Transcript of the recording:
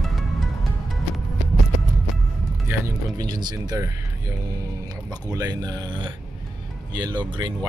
Yan yung convention center, yung makulay na yellow, green, white.